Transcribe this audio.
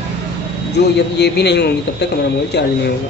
जो ये भी नहीं होंगी तब तक हमारा मोबाइल चार्ज नहीं होगा।